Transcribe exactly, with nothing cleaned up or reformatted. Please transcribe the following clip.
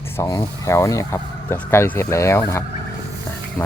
สองแถวเนี่ยครับจะใกล้เสร็จแล้วนะครับ มา